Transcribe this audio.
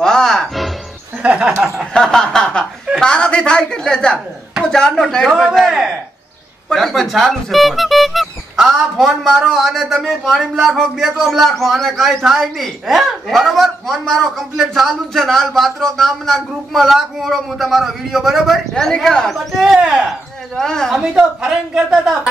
હા, તારાથી થાય કે લે જા, હું જાનનો ટાઈટ. સરપંચ, ચાલુ છે ફોન. આ ફોન મારો, આને તમે પાણીમાં લાખો કે દેતોમાં લાખો, આને કાંઈ થાય નહીં. બરોબર? ફોન મારો કમ્પ્લીટ ચાલુ જ છે ને. હાલ બાતરો ગામના ગ્રુપમાં લાખું હું તમારો વિડીયો, બરોબર? અમે તો ફરંગ કરતા હતા.